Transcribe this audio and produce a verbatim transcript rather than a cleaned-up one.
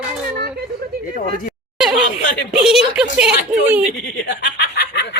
Pink পেতনি।